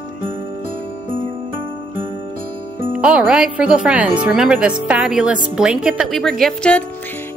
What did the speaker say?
All right, frugal friends, remember this fabulous blanket that we were gifted?